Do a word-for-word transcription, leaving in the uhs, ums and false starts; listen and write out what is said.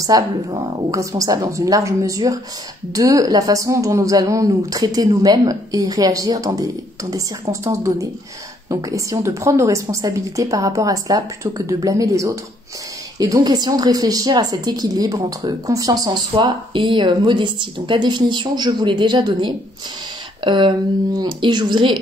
Ou responsable dans une large mesure de la façon dont nous allons nous traiter nous-mêmes et réagir dans des, dans des circonstances données. Donc essayons de prendre nos responsabilités par rapport à cela plutôt que de blâmer les autres. Et donc essayons de réfléchir à cet équilibre entre confiance en soi et euh, modestie. Donc la définition, je vous l'ai déjà donnée. Euh, et je voudrais